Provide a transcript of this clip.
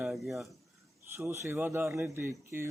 گیا۔ سو سیوادار نے دیکھ کے۔